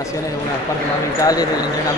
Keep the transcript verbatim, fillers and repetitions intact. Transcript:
Es una de las partes más vitales del entrenamiento.